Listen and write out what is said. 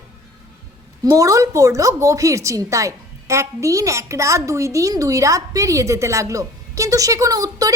মোড়ল পড়ল গভীর চিন্তায়। একদিন এক রাত, দুই দিন দুই রাত পেরিয়ে যেতে লাগলো, কিন্তু সে কোনো উত্তরই।